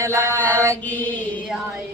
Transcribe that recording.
लागी। आई।